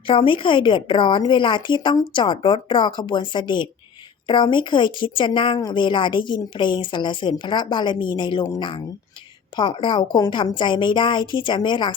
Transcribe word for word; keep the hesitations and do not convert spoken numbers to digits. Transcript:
เราไม่เคยเดือดร้อนเวลาที่ต้องจอดรถรอขบวนเสด็จ เราไม่เคยคิดจะนั่งเวลาได้ยินเพลงสรรเสริญพระบารมีในโรงหนัง เพราะเราคงทำใจไม่ได้ที่จะไม่รัก